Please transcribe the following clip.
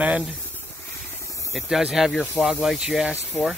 End. It does have your fog lights you asked for.